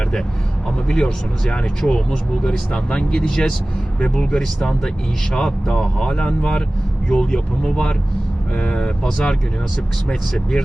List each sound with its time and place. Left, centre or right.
0.9 s speech: centre